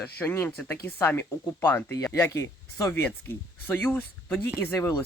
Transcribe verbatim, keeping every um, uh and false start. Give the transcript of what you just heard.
Що німці такі самі окупанти, як і Совєтський Союз, тоді і з'явилося.